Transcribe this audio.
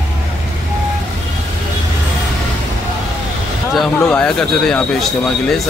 जब हम लोग आया करते थे यहाँ पे इज्तिमा के लिए।